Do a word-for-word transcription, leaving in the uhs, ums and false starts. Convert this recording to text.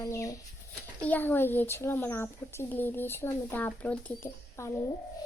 মানে ইয়া হয়ে গিয়েছিলো, আমার আপু চিল্লিয়ে দিয়েছিলো, আমি এটা আপলোড দিতে পারিনি।